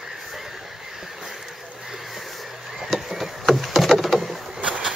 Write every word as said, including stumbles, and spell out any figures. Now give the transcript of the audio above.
(no speech)